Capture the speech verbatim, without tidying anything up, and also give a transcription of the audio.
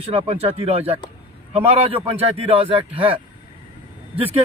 पंचायती राज act, हमारा जो पंचायती राज act है, जिसके।